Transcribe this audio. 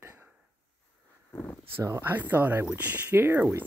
So I thought I would share with